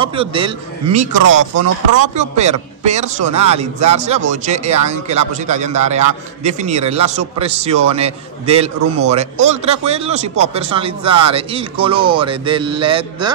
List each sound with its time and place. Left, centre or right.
0.0 s speech: centre
1.2 s speech: right
2.3 s a man's voice: right